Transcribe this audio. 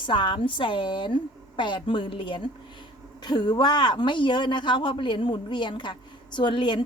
380,000 เหรียญ ถือว่าไม่เยอะนะคะ เพราะเหรียญหมุนเวียนค่ะ ส่วนเหรียญ